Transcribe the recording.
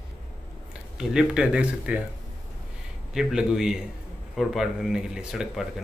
ये लिफ्ट है, देख सकते हैं, लिफ्ट लगी हुई है रोड पार करने के लिए, सड़क पार करने।